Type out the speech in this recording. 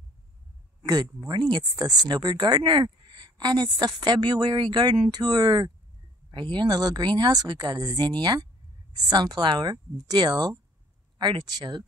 Good morning, it's the Snowbird Gardener, and it's the February garden tour. Right here in the little greenhouse, we've got a zinnia, sunflower, dill, artichoke.